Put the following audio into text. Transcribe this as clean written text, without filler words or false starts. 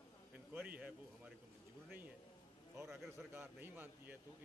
Inquiry है वो हमारे को मंजूर नहीं है और अगर सरकार नहीं मानती है तो।